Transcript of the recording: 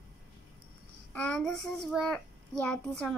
And this is where, yeah, these are my